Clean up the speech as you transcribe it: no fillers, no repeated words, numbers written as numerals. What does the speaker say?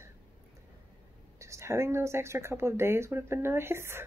Just having those extra couple of days would have been nice.